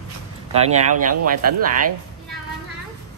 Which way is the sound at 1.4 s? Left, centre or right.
Right.